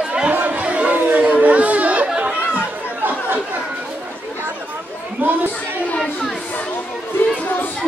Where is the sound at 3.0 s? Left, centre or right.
Right.